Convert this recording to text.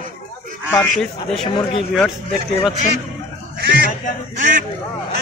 Per piece দেশি মুরগি viewers, দেখতেই পাচ্ছেন।